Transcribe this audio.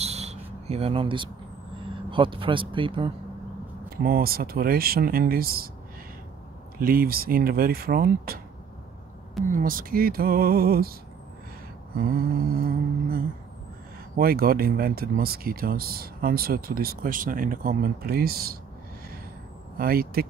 Even on this hot press paper. More saturation in these leaves in the very front. Mosquitoes. Why God invented mosquitoes? Answer to this question in the comment, please. I take